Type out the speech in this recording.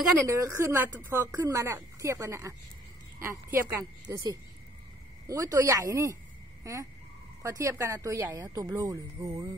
กันเดี๋ยวขึ้นมาพอขึ้นมาเนี่ยเทียบกันนะ อ่ะเทียบกันเดี๋ยวสิ อุ้ยตัวใหญ่นี่ ฮะ พอเทียบกันนะตัวใหญ่ตัวโบลเลยโอ้ย